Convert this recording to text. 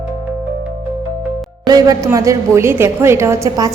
এবার তোমাদের বলি, দেখো এটা হচ্ছে 5।